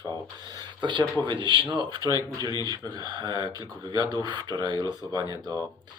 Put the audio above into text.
Trwało. Co chciałem powiedzieć? No, wczoraj udzieliliśmy kilku wywiadów. Wczoraj losowanie do